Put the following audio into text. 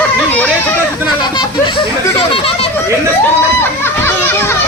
நீ ஒரே சுத்தா சுத்தினால என்ன?